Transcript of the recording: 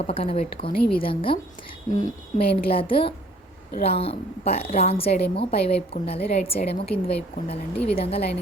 పక్కన పెట్టుకొని ఈ విధంగా main cloth wrong side ఏమో పై వైపుకు ఉండాలి, రైట్ సైడ్ ఏమో కింది వైపుకు ఉండాలండి. ఈ విధంగా లైనింగ్.